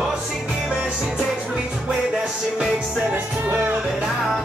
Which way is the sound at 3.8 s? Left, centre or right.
Centre.